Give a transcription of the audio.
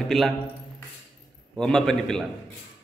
పిల్ల, ఓమ్మ పని పిల్ల.